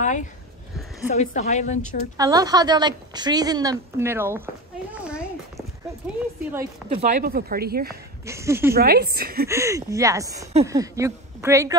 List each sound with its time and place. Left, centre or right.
0.0 s a sound: left
1.1 s a woman's voice: left
2.1 s a woman's voice: centre
4.9 s a sound: centre
6.9 s speech: right
7.9 s speech: centre
8.7 s speech: right
9.5 s a woman's voice: centre